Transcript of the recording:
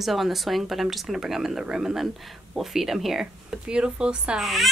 On the swing, but I'm just gonna bring him in the room and then we'll feed him here. The beautiful sound.